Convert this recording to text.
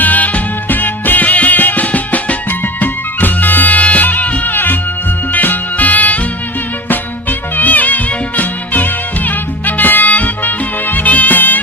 (no speech)